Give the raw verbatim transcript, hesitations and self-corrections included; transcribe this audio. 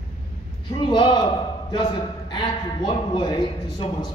True love doesn't act one way to someone's.